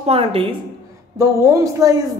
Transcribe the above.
Point is the Ohm's law is